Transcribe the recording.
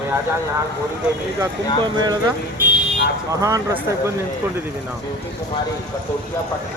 ಈಗ ಕುಂಭಮೇಳದ ಮಹಾನ್ ರಸ್ತೆಗೆ ಬಂದು ನಿಂತ್ಕೊಂಡಿದ್ದೀವಿ ನಾವು.